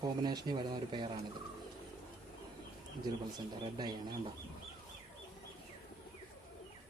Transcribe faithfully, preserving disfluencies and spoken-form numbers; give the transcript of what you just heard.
കോമ്പിനേഷനിൽ വരുന്ന ഒരു പെയറാണിത്. ജിർബിൾസിന്റെ റെഡ് I ആണ്, കണ്ടോ.